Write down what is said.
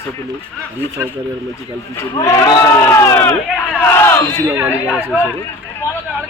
వసతులు, అన్ని సౌకర్యాలు మంచి కల్పించింది. రెండోసారి వాళ్ళు చేయడము సిరిసిల్ల వాలీబాల్ అసోసియేషన్.